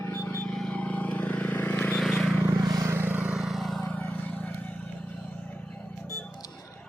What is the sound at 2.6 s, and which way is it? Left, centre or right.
Vehicle, right.